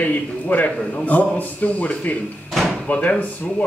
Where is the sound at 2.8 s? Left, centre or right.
Left.